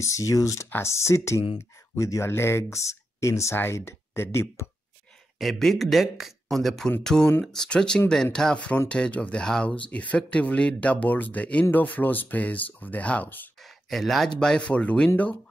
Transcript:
Is used as sitting with your legs inside the deep. A big deck on the pontoon stretching the entire frontage of the house effectively doubles the indoor floor space of the house. A large bifold window